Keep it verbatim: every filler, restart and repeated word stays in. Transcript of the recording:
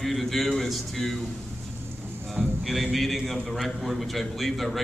You to do is to uh, get a meeting of the rec board, which I believe their